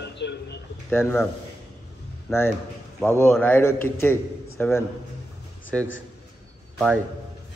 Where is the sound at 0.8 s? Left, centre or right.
Centre.